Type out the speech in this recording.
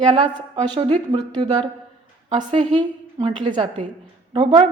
यालाच अशोधित मृत्यूदर असेही म्हटले जाते. ढोबळ.